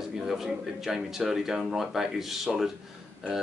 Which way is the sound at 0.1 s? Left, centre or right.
Centre.